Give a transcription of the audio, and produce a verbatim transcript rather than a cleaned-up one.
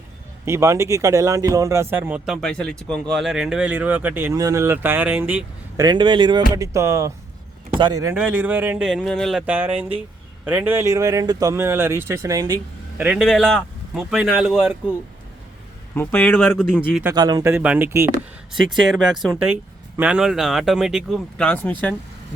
ఈ బండికి ఇక్కడ ఎలాంటి లోన్ రాదు సార్, మొత్తం పైసలు ఇచ్చి కొనుక్కోవాలి. రెండు వేల ఇరవై ఒకటి ఎనిమిది నెలల తయారైంది. రెండు వేల ఇరవై ఒకటి సారీ రెండు వేల ఇరవై రెండు ఎనిమిది నెలల తయారైంది. రెండు వేల ఇరవై రెండు తొమ్మిది నెలల రిజిస్ట్రేషన్ అయింది. రెండు వేల ముప్పై నాలుగు వరకు, ముప్పై ఏడు వరకు దీని జీవితకాలం ఉంటుంది. బండికి six air bags ఉంటాయి. Manual, automatic transmission.